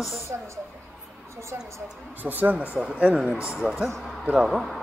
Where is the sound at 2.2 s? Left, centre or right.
Right.